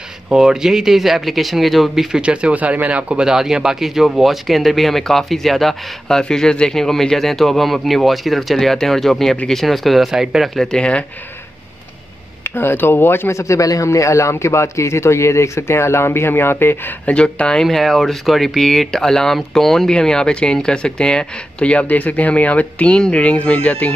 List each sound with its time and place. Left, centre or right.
0.3 s speech: centre
2.1 s speech: right
10.5 s speech: centre
10.8 s speech: left
12.4 s speech: left
13.3 s a man's voice: left
17.0 s speech: left
17.6 s speech: centre
19.9 s speech: centre